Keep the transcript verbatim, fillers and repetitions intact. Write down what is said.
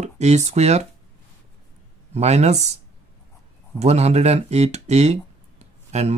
A square minus one hundred and eight a and.